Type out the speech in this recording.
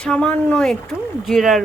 সামান্য একটু জিরার।